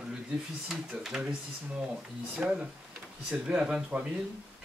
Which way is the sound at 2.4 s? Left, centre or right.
Right.